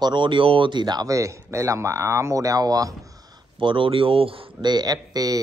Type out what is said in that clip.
Prodio thì đã về. Đây là mã model Prodio DSP.